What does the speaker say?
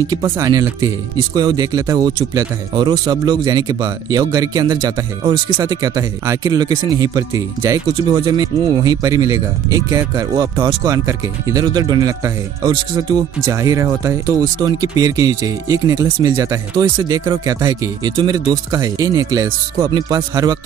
इनके पास आने लगती है, जिसको वो देख लेता है वो चुप लेता है। और वो सब लोग जाने के बाद यह घर के अंदर जाता है और उसके साथ कहता है आखिर लोकेशन यहीं पर थी, चाहे कुछ भी हो जाए मैं वो वहीं पर ही मिलेगा। एक कहकर वो अब टॉर्च को ऑन करके इधर उधर ढूंढने लगता है और उसके साथ वो जा ही रहा होता है तो उसको उनके पैर के नीचे एक नेकलेस मिल जाता है। तो इसे देखकर वो कहता है कि ये तो मेरे दोस्त का है, ये नेकलेस को अपने पास हर वक्त।